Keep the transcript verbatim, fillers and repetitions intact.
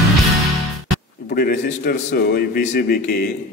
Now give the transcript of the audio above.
ఇప్పుడు ఈ రెసిస్టర్స్ ఈ పీసీబీకి.